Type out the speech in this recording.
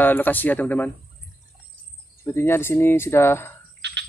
Lokasi ya teman-teman. Sepertinya di sini sudah.